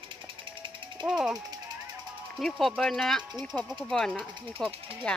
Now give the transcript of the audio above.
ໂອ້ ມີຄົບເບິດເນາະ ມີຄົບເບິດຄູ່ບ່ອນເນາະ ມີຄົບທຸກຢ່າ